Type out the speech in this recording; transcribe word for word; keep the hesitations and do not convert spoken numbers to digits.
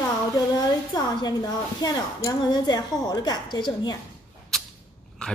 我觉得账先给他填了，两个人再好好的干，再挣钱。还。